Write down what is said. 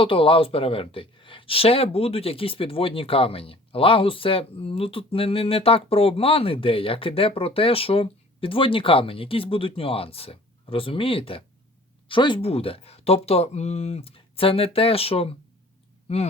То Лагус перевернутий. Ще будуть якісь підводні камені. Лагус це, ну, тут не так про обман іде, як іде про те, що підводні камені, якісь будуть нюанси. Розумієте? Щось буде. Тобто, це не те, що.